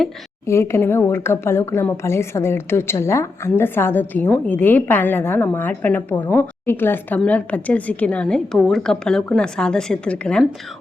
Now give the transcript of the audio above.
ஏற்கனவே ஒரு கப் அளவுக்கு நம்ம பழைய சாதம் எடுத்து வச்சோம்ல, அந்த சாதத்தையும் இதே பேனில் தான் நம்ம ஆட் பண்ண போகிறோம். கிளாஸ் டம்ளர் பச்சரிசிக்கு நான் இப்போ ஒரு கப் அளவுக்கு நான் சாதம் சேர்த்துருக்கிறேன்.